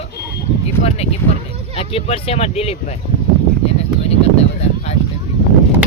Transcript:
Keeper ને, keeper ને. આ કીપર છે અમારા દિલીપભાઈ. એને ધોની કરતા વધારે ફાસ્ટ.